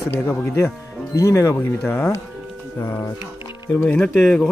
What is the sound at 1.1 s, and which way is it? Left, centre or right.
Speech, left.